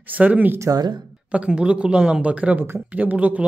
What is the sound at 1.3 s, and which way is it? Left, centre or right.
Speech, right.